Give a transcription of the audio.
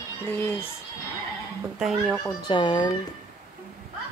Please, puntahin niyo ako dyan.